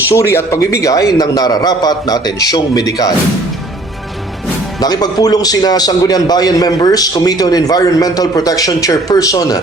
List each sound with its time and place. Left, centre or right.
0.1 s a man's voice: left
4.8 s a man's voice: left